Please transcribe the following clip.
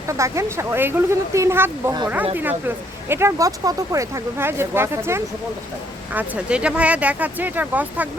দেখেন, এগুলো কিন্তু 3 হাত বহর, হ্যাঁ, 3 হাত প্লাস। এটার গজ কত করে থাকবে ভাইয়া যেটা দেখাচ্ছেন? 250 টাকা। আচ্ছা, যেটা ভাইয়া দেখাচ্ছে এটার গজ থাকবে।